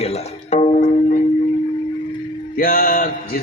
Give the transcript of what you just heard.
गेला. त्या.